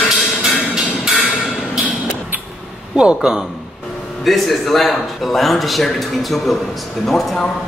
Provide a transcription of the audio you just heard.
Welcome. This is the lounge. The lounge is shared between two buildings, the North Tower